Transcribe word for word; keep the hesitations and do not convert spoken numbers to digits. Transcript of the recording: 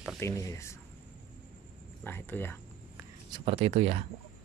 Seperti ini guys. Nah itu ya, seperti itu ya.